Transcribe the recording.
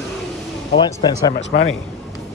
I won't spend so much money.